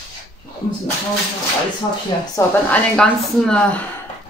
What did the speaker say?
Ich muss mal schauen, was ich noch alles habe hier. So, dann einen ganzen